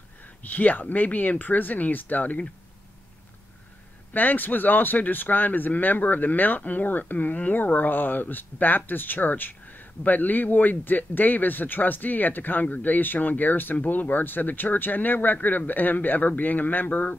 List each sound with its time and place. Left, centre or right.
0.4 s speech: left
4.1 s speech: left